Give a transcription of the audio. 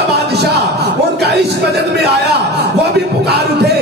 बादशाह उनका इस मदद में आया, वो भी पुकार उठे।